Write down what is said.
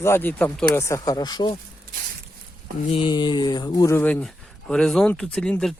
Ззаді там теж все хорошо. Ні уровень горизонту циліндр.